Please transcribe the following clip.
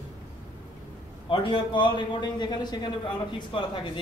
Audio call recording যেখানে সেখানে আমরা ফিক্স করা থাকে যে।